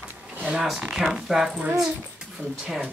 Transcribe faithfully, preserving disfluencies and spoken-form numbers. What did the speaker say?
And asked to count backwards from ten.